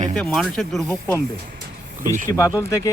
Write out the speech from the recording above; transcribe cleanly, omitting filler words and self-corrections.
এতে মানুষের দুর্ভোগ কমবে। বৃষ্টি বাদল থেকে।